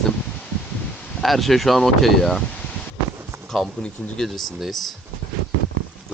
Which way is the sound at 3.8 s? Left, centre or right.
Centre.